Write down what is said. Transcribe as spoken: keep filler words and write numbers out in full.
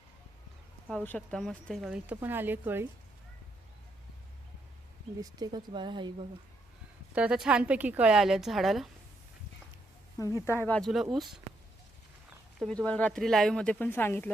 पाहू शकता, मस्त आहे बघा. इथं पण आली आहे कळी, दिसते का तुम्हाला? हाई बघा. तर आता छानपैकी कळ्या आल्यात झाडाला. मग इथं आहे बाजूला ऊस. तर मी तुम्हाला रात्री लाईव्हमध्ये पण सांगितलं.